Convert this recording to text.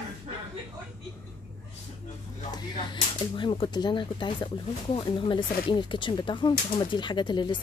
المهم اللي أنا كنت عايزه أقوله لكم ان هم لسه بادئين ال kitchen بتاعهم، فهم دي الحاجات اللي لسه.